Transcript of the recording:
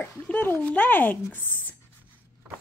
Little legs.